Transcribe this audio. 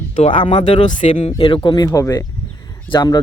তো আমাদেরও সেম এরকমই হবে যে আমরা।